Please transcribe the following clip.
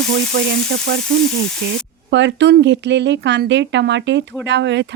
होईपर्यंत परतून घ्यायचे. परतून घेतलेले कांदे टमाटे थोडा वेळ.